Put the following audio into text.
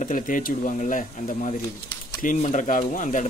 இடத்துல தேய்ச்சி விடுவாங்கல்ல, அந்த மாதிரி இது க்ளீன் பண்ணுறதுக்காகவும் அந்த இடத்துல.